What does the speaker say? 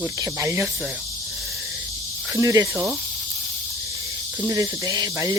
이렇게 말렸어요. 그늘에서 네 말려.